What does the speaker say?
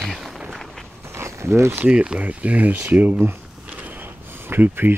That's it right there, silver. Two-piece.